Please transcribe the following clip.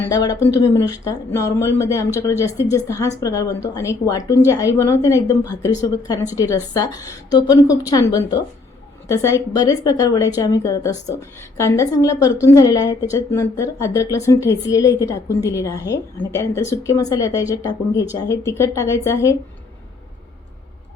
कांदावडा पण तुम्ही म्हणू शकता. नॉर्मलमध्ये आमच्याकडे जास्तीत जास्त हाच प्रकार बनतो. आणि एक वाटून जे आई बनवते ना एकदम भाकरीसोबत खाण्यासाठी रस्सा, तो पण खूप छान बनतो. तसा एक बरेच प्रकार वड्याचे आम्ही करत असतो. कांदा चांगला परतून झालेला आहे. त्याच्यानंतर अद्रक लसूण ठेचलेलं इथे टाकून दिलेलं आहे आणि त्यानंतर सुके मसाले आता याच्यात टाकून घ्यायचे आहे. तिखट टाकायचं आहे.